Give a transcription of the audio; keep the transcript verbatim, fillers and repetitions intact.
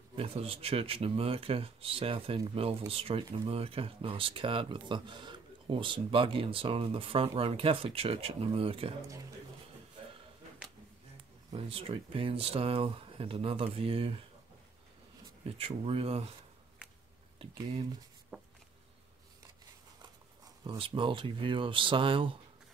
Methodist Church, Numurkah, South End, Melville Street, Numurkah. Nice card with the horse and buggy and so on in the front. Roman Catholic Church at Numurkah. Main Street, Bairnsdale, and another view. Mitchell River again. Nice multi-view of Sale.